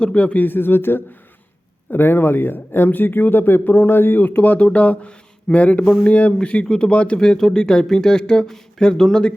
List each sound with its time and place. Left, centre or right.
0.0 s speech: left
0.3 s speech: left
7.2 s speech: centre